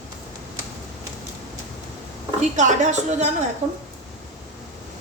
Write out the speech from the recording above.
কি কার্ড আসলো জানো এখন?